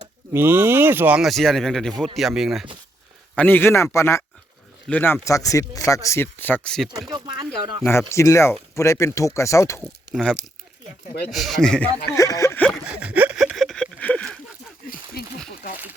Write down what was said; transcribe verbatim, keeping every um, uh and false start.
มีสองกระเซียนี่เพียงแต่ที่พูดเตรียมเองนะ อันนี้คือน้ำปานะ หรือน้ำศักดิ์สิทธิ์ศักดิ์สิทธิ์ศักดิ์สิทธิ์ ฉันยกมาอันเดียวเนาะ นะครับ กินแล้วผู้ใดเป็นทุกข์ก็เศร้าทุกข์นะครับ ไว้ถูก วิ่งทุกข์กูเก่าอีก